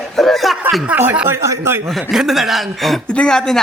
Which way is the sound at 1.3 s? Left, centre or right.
Right.